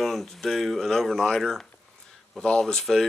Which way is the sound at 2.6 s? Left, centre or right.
Centre.